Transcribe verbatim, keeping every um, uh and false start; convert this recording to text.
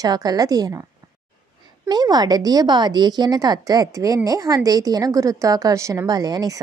කරලා තියෙනවා. මේ වඩදිය බාදිය කියන තත්ත්වය ඇති වෙන්නේ හඳේ තියෙන ගුරුත්වාකර්ෂණ බලය නිසා.